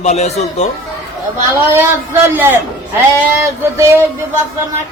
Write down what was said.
ভালো চলতো। ভালো চললে যদি বিবেচনা।